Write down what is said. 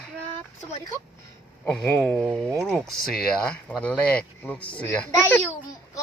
ครับ สวัสดีครับ โอ้โห ลูกเสือ วันแรกลูกเสือ ได้อยู่